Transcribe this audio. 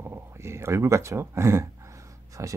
예, 얼굴 같죠? 사실.